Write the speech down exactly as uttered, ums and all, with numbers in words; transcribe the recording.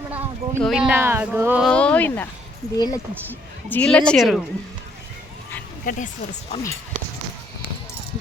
Govinda Govinda. జీళ్ళ జీళ్ళ చెరువు. వెంకటేశ్వర స్వామి.